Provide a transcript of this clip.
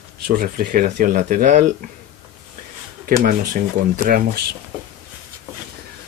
Su refrigeración lateral. ¿Qué más nos encontramos?